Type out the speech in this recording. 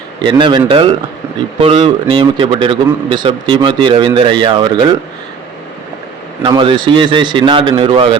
என்னவென்றால், இப்பொழுது நியமிக்கப்பட்டிருக்கும் பிஷப் தீமோத்தி ரவீந்தர் ஐயா அவர்கள் நமது சிஎஸ்ஐ சினாடு நிர்வாக.